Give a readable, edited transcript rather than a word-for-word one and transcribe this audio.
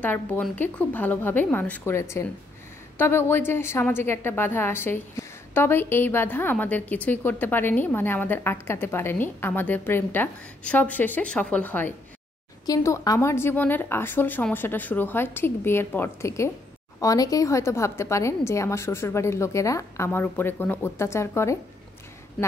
তার বোনকে খুব ভালোভাবেই মানুষ করেছেন। তবে ওই যে সামাজিক একটা বাধা আসেই, তবে এই বাধা আমাদের কিছুই করতে পারেনি, মানে আমাদের আটকাতে পারেনি। আমাদের প্রেমটা সব শেষে সফল হয়। কিন্তু আমার জীবনের আসল সমস্যাটা শুরু হয় ঠিক বিয়ের পর থেকে। অনেকেই হয়তো ভাবতে পারেন যে আমার শ্বশুরবাড়ির লোকেরা আমার উপরে কোনো অত্যাচার করে। না।